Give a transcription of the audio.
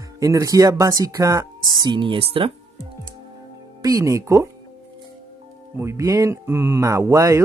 Energía básica siniestra. Pineco. Muy bien. Mawile.